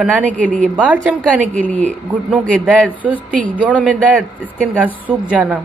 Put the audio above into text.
बनाने के लिए, बाल चमकाने के लिए, घुटनों के दर्द, सुस्ती, जोड़ों में दर्द, स्किन का सूख जाना।